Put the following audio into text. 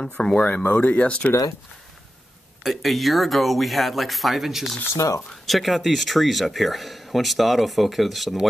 From where I mowed it yesterday. A year ago, we had like 5 inches of snow. Check out these trees up here. Once the autofocus on the